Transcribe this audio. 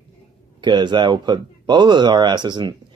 Because that will put both of our asses in.